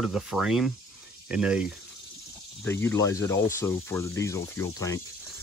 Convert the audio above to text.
Of the frame, and they utilize it also for the diesel fuel tank.